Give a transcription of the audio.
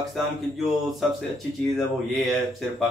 पाकिस्तान की जो सबसे अच्छी चीज़ है वो ये है, सिर्फ।